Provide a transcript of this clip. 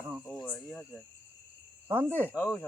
ઓવે, ઈ હાચી. શાંતિ. હવ.